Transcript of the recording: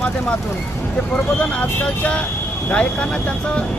माध्यमातून ते प्रबोधन आजकालच्या गायकांना त्यांचं.